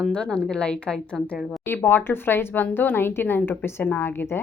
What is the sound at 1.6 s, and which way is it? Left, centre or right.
A woman's voice, left.